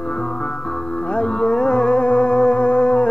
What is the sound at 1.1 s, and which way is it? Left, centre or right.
Music, left.